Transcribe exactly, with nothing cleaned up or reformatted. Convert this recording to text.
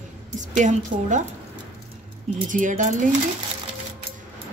इस पे हम थोड़ा भुजिया डाल लेंगे।